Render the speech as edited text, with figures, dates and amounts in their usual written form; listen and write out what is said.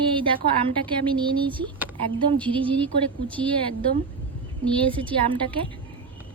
এই দেখো আমটাকে আমি নিয়ে নিয়েছি, একদম ঝিরিঝিরি করে কুচিয়ে একদম নিয়ে এসেছি আমটাকে।